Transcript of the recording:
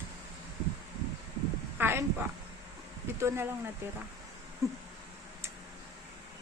Kain pa. Ito na lang natira.